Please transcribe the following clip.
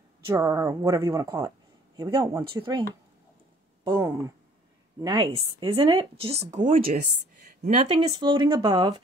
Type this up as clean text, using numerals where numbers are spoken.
jar, or whatever you want to call it. Here we go. 1, 2, 3. Boom. Nice, isn't it? Just gorgeous. Nothing is floating above.